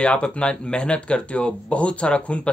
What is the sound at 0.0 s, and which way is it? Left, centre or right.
Speech, left.